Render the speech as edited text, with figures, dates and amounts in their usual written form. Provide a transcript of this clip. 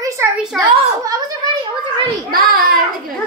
Restart, restart. No! I wasn't ready. I wasn't ready. Bye.